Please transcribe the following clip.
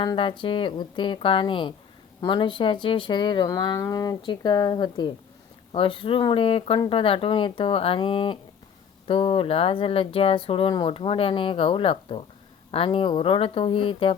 आनंदाचे उद्रेकाने मनुष्याचे शरीर रोमांचित होते. अश्रूंमुळे कंठ दाटून येतो आणि तो लाजलज्जा सोडून मोठमोठ्याने गाऊ लागतो आणि ओरडतोही. त्या.